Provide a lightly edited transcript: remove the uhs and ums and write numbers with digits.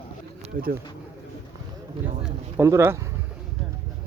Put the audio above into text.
ওই তো বন্ধুরা।